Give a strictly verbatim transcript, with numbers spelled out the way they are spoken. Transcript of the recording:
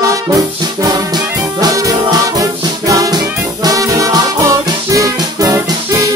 Kočka, ta měla očka, ta měla oči, koči.